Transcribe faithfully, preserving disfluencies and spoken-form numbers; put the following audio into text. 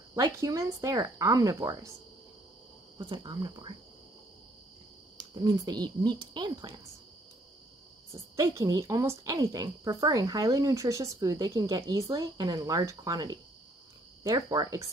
Like humans, they are omnivores. What's an omnivore? That means they eat meat and plants. It says they can eat almost anything, preferring highly nutritious food they can get easily and in large quantity. Therefore,